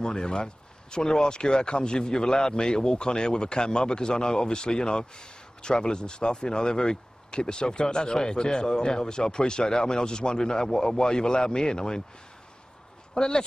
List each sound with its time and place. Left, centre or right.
0.0 s speech: left
13.1 s speech: left